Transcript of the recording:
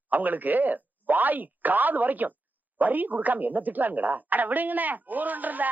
அவங்களுக்கு வாய் காது வரைக்கும் வரி கொடுக்காம என்ன திட்டுறாங்கடா. அட விடுங்கண்ணே, ஊருன்றதா.